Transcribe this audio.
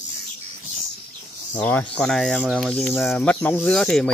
Rồi, con này mà bị mất móng giữa thì mình.